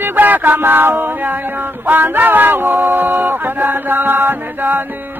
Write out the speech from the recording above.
Igbe kamao, kwanza wangu, kwanza wa medani.